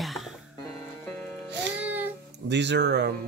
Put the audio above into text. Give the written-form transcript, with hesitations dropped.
These are